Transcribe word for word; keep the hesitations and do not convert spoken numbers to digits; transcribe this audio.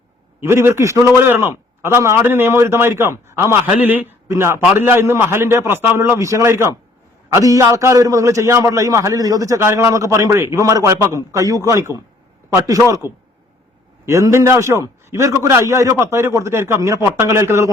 ഇവർ ഇവർക്ക് ഇഷ്ടമുള്ള പോലെ വരണം. അത് ആ നാടിന് നിയമവിരുദ്ധമായിരിക്കാം. ആ മഹലില് പിന്നെ പാടില്ല എന്ന് മഹലിന്റെ പ്രസ്താവനയുള്ള വിഷയങ്ങളായിരിക്കാം. അത് ഈ ആൾക്കാർ വരുമ്പോൾ നിങ്ങൾ ചെയ്യാൻ പാടില്ല, ഈ മഹലിൽ നിരോധിച്ച കാര്യങ്ങളാണെന്നൊക്കെ പറയുമ്പോഴേ ഇവന്മാരെ കുഴപ്പാക്കും, കയ്യൂക്ക് കാണിക്കും, പട്ടിഷോർക്കും. എന്തിന്റെ ആവശ്യം? ഇവർക്കൊക്കെ ഒരു അയ്യായിരോ പത്തായിരോ കൊടുത്തിട്ടായിരിക്കാം ഇങ്ങനെ പൊട്ടം കളിയാൾക്കാർ.